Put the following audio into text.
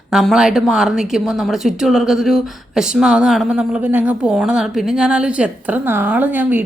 നമ്മളായിട്ട് മാറി നിൽക്കുമ്പോൾ നമ്മുടെ ചുറ്റുമുള്ളവർക്കതൊരു വിഷമമാവുന്ന കാണുമ്പോൾ നമ്മൾ പിന്നെ അങ്ങ് പോണതാണ്. പിന്നെ ഞാൻ ആലോചിച്ചു എത്ര നാൾ ഞാൻ വീട്ടിൽ.